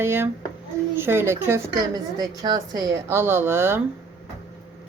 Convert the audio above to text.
Şöyle köftemizi de kaseye alalım.